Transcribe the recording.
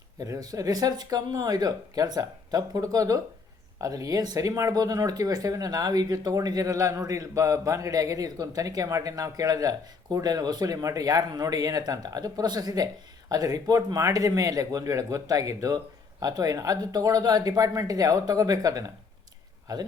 Research come ಇದು ಕೆಲಸ, ತಪ್ಪು ಹುಡ್ಕೋದು, ಅದ್ರಲ್ಲಿ ಏನು ಸರಿ ಮಾಡ್ಬೋದು ನೋಡ್ತೀವಿ ಅಷ್ಟೇ ವಿನ ನಾವು ಇದು ತೊಗೊಂಡಿದ್ದೀರಲ್ಲ ನೋಡಿ, ಇಲ್ಲಿ ಭಾನ್ಗಡಿ ಆಗಿದೆ, ಇದಕ್ಕೊಂದು ತನಿಖೆ ಮಾಡಿ ನಾವು ಕೇಳೋದ ಕೂಡಲೇ ವಸೂಲಿ ಮಾಡಿ ಯಾರನ್ನ ನೋಡಿ ಏನತ್ತ ಅಂತ ಅದು ಪ್ರೋಸೆಸ್ ಇದೆ. ಅದು ರಿಪೋರ್ಟ್ ಮಾಡಿದ ಮೇಲೆ ಒಂದು ವೇಳೆ ಗೊತ್ತಾಗಿದ್ದು ಅಥವಾ ಏನು ಅದು ತೊಗೊಳ್ಳೋದು ಆ ಡಿಪಾರ್ಟ್ಮೆಂಟ್ ಇದೆ, ಅವ್ರು ತೊಗೋಬೇಕು ಅದನ್ನು.